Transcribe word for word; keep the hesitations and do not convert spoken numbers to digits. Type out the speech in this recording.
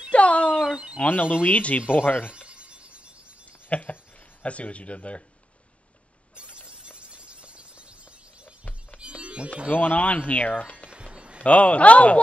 Star. On the Luigi board. I see what you did there. What's going on here? Oh, Oh,